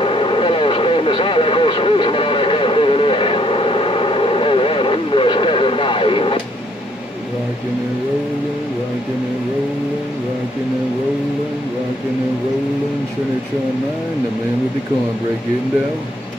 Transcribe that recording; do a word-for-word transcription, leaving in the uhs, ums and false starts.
Hello, Steve Masala, go Spaceman on that car in here. Oh, one, two, uh, stepping by. Rocking and rolling, rocking and rolling, rocking and rolling, rocking and rolling. Trinitron nine, the man with the cornbread getting down.